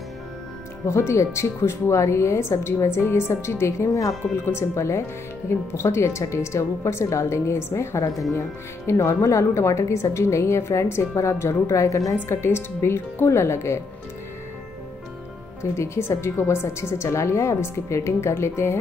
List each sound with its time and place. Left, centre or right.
0.8 s a woman's voice: left
12.3 s a woman's voice: left
15.7 s a woman's voice: left